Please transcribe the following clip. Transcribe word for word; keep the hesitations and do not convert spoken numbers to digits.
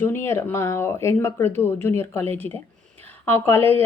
Junior ಮ ಹೆಣ್ಮಕ್ಳದ್ದು junior ಕಾಲೇಜಿದೆ. ಆ college.